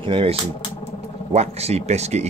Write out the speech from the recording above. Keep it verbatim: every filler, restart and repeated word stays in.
Anyway, some waxy biscuity.